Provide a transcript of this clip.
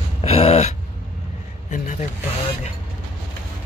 Ugh. Another bug.